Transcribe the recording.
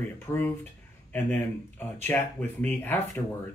Approved, and then chat with me afterwards.